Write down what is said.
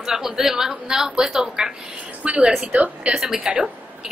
Juntos nos hemos puesto a buscar un lugarcito que no sea muy caro.